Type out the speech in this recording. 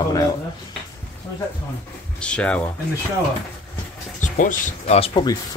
Coming out. Where's that time? Shower. In the shower. It's probably.